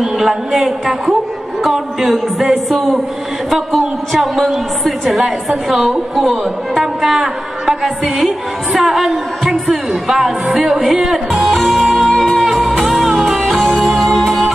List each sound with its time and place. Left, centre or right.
0.0 s a woman's voice: centre
11.4 s music: centre